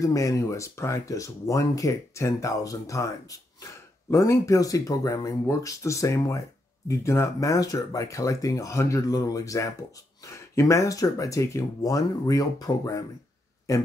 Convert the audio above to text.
The man who has practiced one kick 10,000 times. Learning Pielstick programming works the same way. You do not master it by collecting 100 little examples. You master it by taking one real programming and